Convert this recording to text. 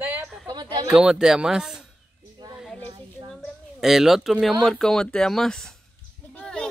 ¿Cómo te llamas? ¿Cómo te llamas? El otro, mi amor, ¿cómo te llamas?